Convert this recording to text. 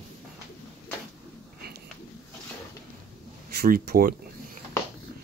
Shreveport.